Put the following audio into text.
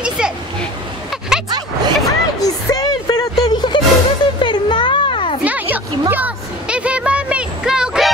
Giselle. Ay, Giselle, pero te dije que te ibas a enfermar. No, yo enfermarme, claro que.